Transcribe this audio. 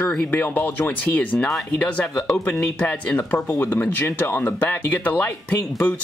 He'd be on ball joints. He is not. He does have the open knee pads in the purple with the magenta on the back. You get the light pink boots.